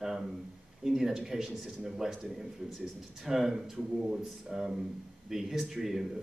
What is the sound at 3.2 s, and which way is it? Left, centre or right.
A man's voice, centre.